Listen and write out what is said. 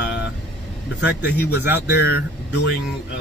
The fact that he was out there doing